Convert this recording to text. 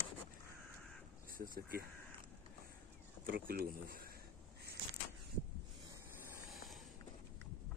Все-таки проклюнув.